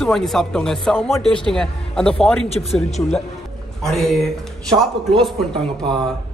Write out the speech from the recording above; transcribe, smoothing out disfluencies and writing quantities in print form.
வாங்கி சாப்பிட்டோங்க, செம்ம டேஸ்ட்டுங்க. அந்த ஃபாரின் சிப்ஸ் இருந்துச்சு உள்ள. அடே ஷாப்பை க்ளோஸ் பண்ணிட்டாங்கப்பா.